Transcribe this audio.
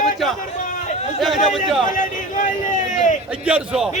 50, 1050, 1100.